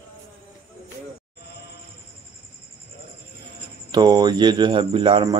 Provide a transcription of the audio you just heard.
तो ये जो है बिलार।